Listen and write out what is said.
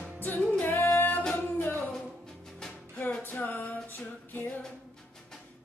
To never know her touch again.